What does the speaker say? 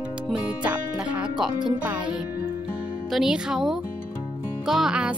มือจับนะคะเกาะขึ้นไป ตัวนี้เขา ก็อา